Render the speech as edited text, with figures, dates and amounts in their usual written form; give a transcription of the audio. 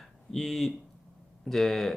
이 이제.